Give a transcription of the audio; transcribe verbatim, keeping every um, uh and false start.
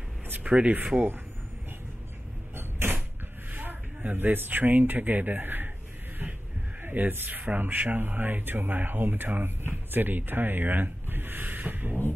It's pretty full. And this train ticket is from Shanghai to my hometown city, Taiyuan.